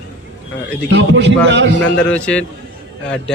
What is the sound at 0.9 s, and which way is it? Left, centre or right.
Speech, right.